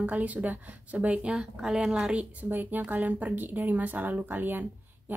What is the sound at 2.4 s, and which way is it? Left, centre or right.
Speech, right.